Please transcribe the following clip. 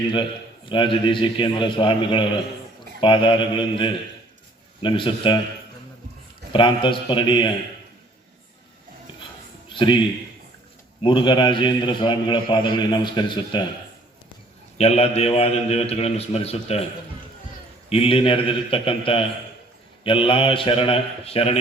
ರಾಜದೇಶಿಕೇಂದ್ರ ಸ್ವಾಮಿಗಳ ಪಾದಾರಗಳಿಂದ ನಮಿಸುತ್ತಾ, ಪ್ರಾಂತಸ್ಮರಣೀಯ ಶ್ರೀ ಮುರುಘರಾಜೇಂದ್ರ ಸ್ವಾಮಿಗಳ ಪಾದಗಳಿಗೆ ನಮಸ್ಕರಿಸುತ್ತಾ, ಎಲ್ಲ ದೇವಾದಿ ದೇವತೆಗಳನ್ನು ಸ್ಮರಿಸುತ್ತಾ, ಇಲ್ಲಿ ನೆರೆದಿರತಕ್ಕಂಥ ಎಲ್ಲ ಶರಣ.